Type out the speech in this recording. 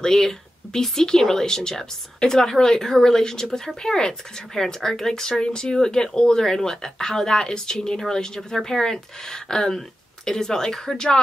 Be seeking relationships. It's about her relationship with her parents, because her parents are like starting to get older and how that is changing her relationship with her parents. It is about like her job.